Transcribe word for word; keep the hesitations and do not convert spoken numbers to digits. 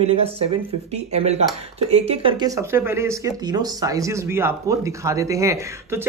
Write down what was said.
मिलेगा seven fifty M L का। तो एक एक करके सबसे पहले इसके तीनों साइजेस भी आपको दिखा देते हैं। तो।